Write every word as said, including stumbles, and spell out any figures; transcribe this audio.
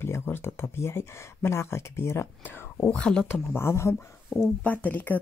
بالياغورت الطبيعي ملعقة كبيرة، وخلطتهم مع بعضهم. وبعد ذلك.